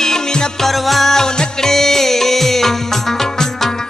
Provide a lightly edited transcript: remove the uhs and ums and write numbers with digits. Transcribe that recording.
مینه پروا ونکړې.